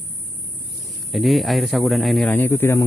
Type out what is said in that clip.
Jadi air sagu dan air niranya itu tidak.